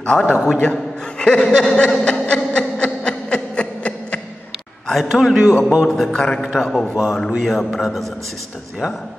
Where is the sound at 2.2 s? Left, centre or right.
Centre.